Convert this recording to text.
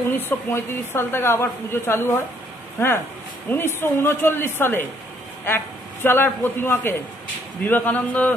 1935 সাল থেকে আবার পুজো চালু হয়। হ্যাঁ, 1939 সালে এক চালার প্রতিমাকে বিবেকানন্দ।